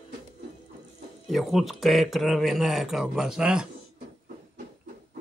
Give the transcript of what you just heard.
Якутская кровяная колбаса.